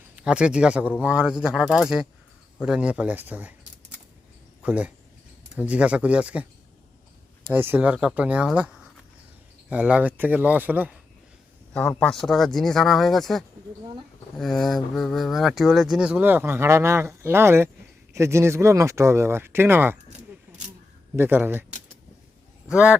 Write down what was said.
আজকে জিজ্ঞাসা করবো, মা যদি হাঁড়াটা আছে ওটা নিয়ে পালিয়ে আসতে হবে খুলে। আমি জিজ্ঞাসা করি আজকে। এই সিলভার কাপটা নেওয়া হলো, লাভের থেকে লস হলো। এখন 500 টাকার জিনিস আনা হয়ে গেছে, মানে টিউবওয়েলের জিনিসগুলো এখন হাঁড়া না লাগালে সেই জিনিসগুলো নষ্ট হবে আবার, ঠিক না মা? বেকার হবে। তো।